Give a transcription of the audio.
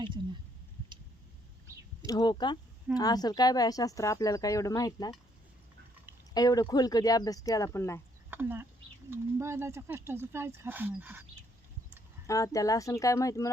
खायचं नाही. हो का? हम्म. असेल काय बाया शास्त्र, आपल्याला काय एवढं माहित नाही, एवढं खोल कधी अभ्यास केला पण नाही. नाही, बैलाच्या कष्टाचं काहीच खात नाही ते. हा, त्याला असं काय माहित म्हणून.